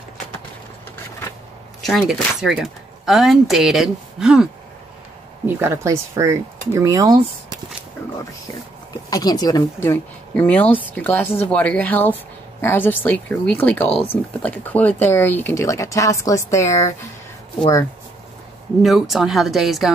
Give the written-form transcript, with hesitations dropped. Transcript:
Trying to get this. Here we go. Undated. You've got a place for your meals. We'll go over here. I can't see what I'm doing. Your meals, your glasses of water, your health, your hours of sleep, your weekly goals. You can put like a quote there. You can do like a task list there, or notes on how the day is going.